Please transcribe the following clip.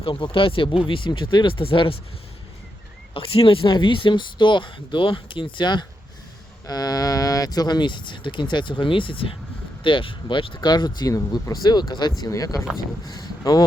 Комплектація був 8400, зараз акційна ціна 8100 до кінця цього місяця. До кінця цього місяця теж, бачите, кажу ціну. Ви просили казати ціну, я кажу ціну.